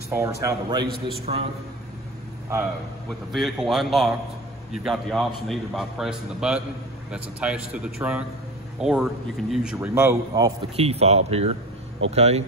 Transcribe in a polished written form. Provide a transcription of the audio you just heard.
As far as how to raise this trunk, with the vehicle unlocked, you've got the option either by pressing the button that's attached to the trunk, or you can use your remote off the key fob here, okay?